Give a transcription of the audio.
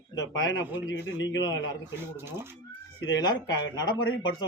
இந்த பயனை புரிஞ்சுக்கிட்டு நீங்களும் எல்லாருக்கும் சொல்லிக் கொடுக்கணும். இதை எல்லாரும் நடைமுறையும் படுத்த.